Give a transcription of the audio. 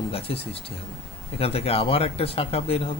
গাছের সৃষ্টি হবে। এখান থেকে আবার একটা শাখা বের হবে।